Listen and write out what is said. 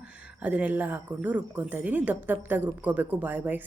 ಅದನ್ನೆಲ್ಲ ಹಾಕ್ಕೊಂಡು ರುಬ್ಕೊತಾ ಇದ್ದೀನಿ. ದಪ್ಪ ದಪ್ಪದಾಗಿ ರುಬ್ಕೋಬೇಕು, ಬಾಯಿ ಬಾಯಿಗೆ.